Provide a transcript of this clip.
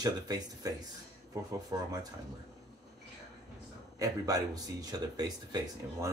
Each other face to face. 444 on my timer. Everybody will see each other face to face in one.